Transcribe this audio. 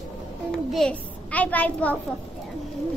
And this. I buy both of them.